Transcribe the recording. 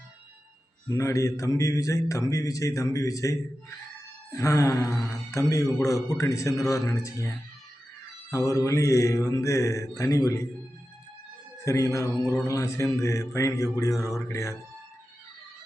முன்னாடி தம்பி விஜய், தம்பி விஜய், தம்பி விஜய், தம்பி கூட கூட்டணி சேர்ந்துருவார்னு நினச்சிங்க. அவர் வழி வந்து தனி வழி, சரிங்களா? உங்களோடலாம் சேர்ந்து பயணிக்கக்கூடியவர் அவர் கிடையாது.